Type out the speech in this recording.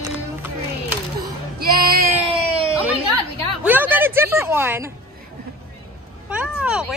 2, 3. Yay! Oh my God, we got one. We all got a different one. Wow.